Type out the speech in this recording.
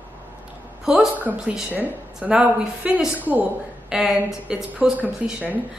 Post-completion, so now we finish school and it's post-completion.